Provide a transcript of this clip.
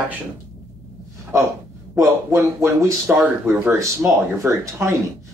Action. Oh, well, when we started, we were very small. You're very tiny.